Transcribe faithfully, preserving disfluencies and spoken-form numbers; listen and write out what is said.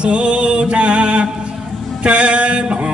苏扎，这。